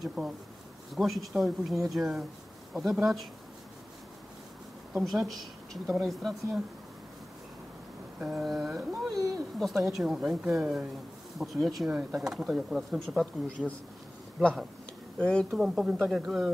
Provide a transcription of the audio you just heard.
Zgłosić to i później jedzie odebrać tą rzecz, czyli tą rejestrację. No i dostajecie ją w rękę, bocujecie, tak jak tutaj akurat w tym przypadku już jest blacha. Tu Wam powiem tak jak